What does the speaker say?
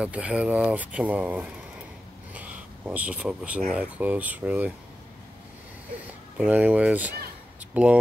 Got the head off. Come on. Wants to focus in that close, really. But anyways, it's blown.